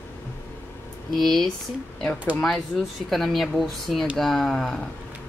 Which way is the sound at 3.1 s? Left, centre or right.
Centre.